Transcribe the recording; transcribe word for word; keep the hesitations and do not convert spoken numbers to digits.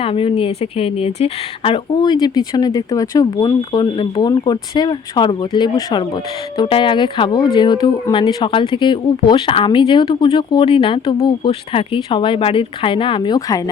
আমিও নিয়ে এসে খেয়ে নিয়েছি। আর ওই যে পিছনে দেখতে পাচ্ছ বোন বোন করছে শরবত, লেবুর শরবত, তো ওটাই আগে খাবো, যেহেতু মানে সকাল থেকে উপোস, আমি যেহেতু পুজো করি না তবু উপোস থাকি, সবাই বাড়ির খায় না, আমিও খাই না।